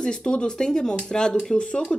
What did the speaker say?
Os estudos têm demonstrado que o suco